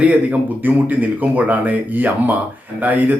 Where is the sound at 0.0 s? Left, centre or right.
Right.